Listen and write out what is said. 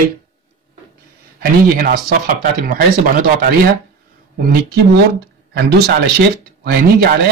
هنيجي هنا على الصفحة بتاعت المحاسب، هنضغط عليها، ومن ال keyboard هندوس على shift وهنيجي على.